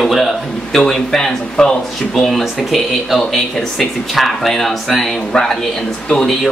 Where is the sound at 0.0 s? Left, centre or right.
Centre.